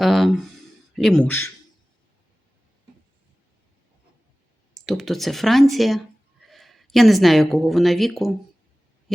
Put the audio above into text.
Лімож. Тобто це Франція. Я не знаю, якого вона віку.